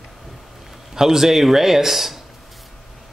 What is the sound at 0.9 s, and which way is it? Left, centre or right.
Speech, centre.